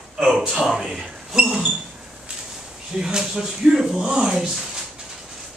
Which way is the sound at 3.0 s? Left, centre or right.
Centre.